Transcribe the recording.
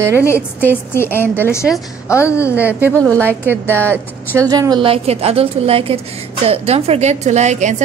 Really, it's tasty and delicious. All the people will like it, the children will like it, adults will like it. So don't forget to like and